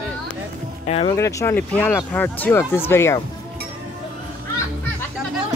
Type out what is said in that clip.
And I'm gonna try the piano part 2 of this video.